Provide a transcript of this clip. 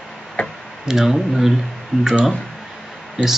Now we will draw a